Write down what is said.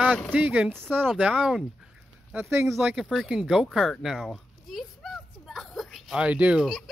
Teagen, settle down. That thing's like a freaking go-kart now. Do you smell smoke? I do.